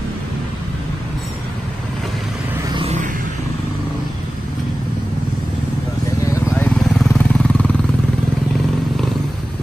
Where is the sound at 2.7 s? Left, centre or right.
Right.